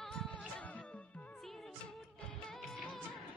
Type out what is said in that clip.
சிறு கூட்டுல.